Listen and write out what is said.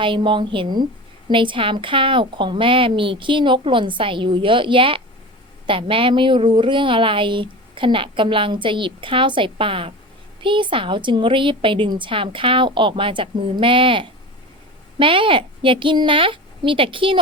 มองเห็นในชามข้าวของแม่มีขี้นกหล่นใส่อยู่เยอะแยะ แต่แม่ไม่รู้เรื่องอะไร ขณะกำลังจะหยิบข้าวใส่ปาก พี่สาวจึงรีบไปดึงชามข้าวออกมาจากมือแม่ แม่ อย่ากินนะ มีแต่ขี้น